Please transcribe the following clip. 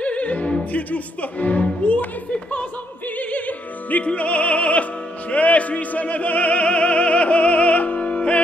Tu es juste. Où ne fut pas envie. Nicolas, je suis sénateur.